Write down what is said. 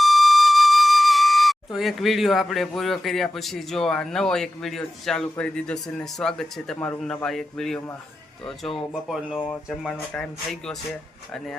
તો એક વિડીયો આપણે પૂરો કર્યા પછી જો આ નવો એક વિડીયો ચાલુ કરી દીધો છે ને સ્વાગત છે તમારું નવા એક વિડીયોમાં. તો જો બપોરનો જમવાનો ટાઈમ થઈ ગયો છે અને.